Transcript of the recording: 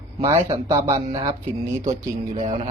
ไม้สันตาบันนะครับสินนี้ตัวจริงอยู่แล้วนะครับ